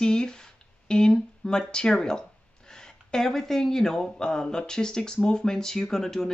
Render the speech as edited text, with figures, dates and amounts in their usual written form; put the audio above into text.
In material. Everything, you know, logistics movements you're going to do in